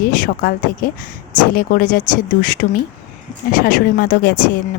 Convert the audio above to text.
সকাল থেকে ছেলে করে যাচ্ছে দুষ্টুমি, শাশুড়ি মা তো গেছেন।